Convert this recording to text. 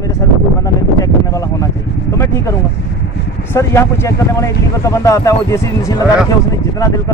मेरे सर में कोई बंदा मेरे को चेक करने वाला होना चाहिए तो मैं ठीक करूँगा। सर यहाँ कोई चेक करने वाला एक लीवर का बंदा आता है, वो जेसीबी मशीन लगा रखी है, उसने जितना दिल।